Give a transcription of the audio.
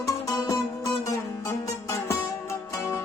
(no speech)